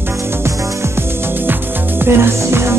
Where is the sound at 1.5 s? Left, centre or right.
Right.